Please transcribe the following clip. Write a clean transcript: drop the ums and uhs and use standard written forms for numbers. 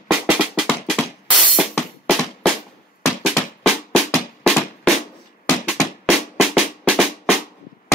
(no speech)